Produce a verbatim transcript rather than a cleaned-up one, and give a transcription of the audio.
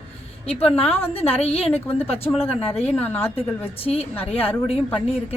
இப்போ நான் வந்து நிறைய எனக்கு வந்து பச்சை மிளகாய் நிறைய நான் நாற்றுகள் வச்சு நிறைய அறுவடையும் பண்ணியிருக்கேன்.